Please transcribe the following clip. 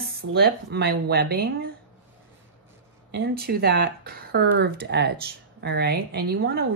Slip my webbing into that curved edge, all right? And you want to